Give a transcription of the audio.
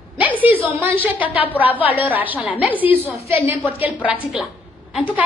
Même s'ils ont mangé caca pour avoir leur argent là, même s'ils ont fait n'importe quelle pratique là, en tout cas.